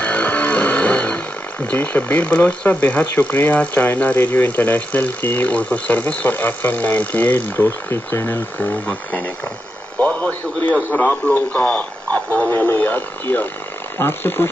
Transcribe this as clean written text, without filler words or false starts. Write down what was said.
जी Shabbir Bloch साहब, बेहद शुक्रिया China radio international की उर्दू सर्विस और FM 98 दोस्ती चैनल को वक्त देने का। बहुत बहुत शुक्रिया सर आप लोगों का, आप लोगों ने हमें याद किया। आपसे।